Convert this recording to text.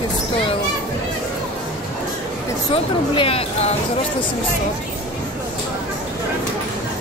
Стоил 500 рублей, а взрослый 700.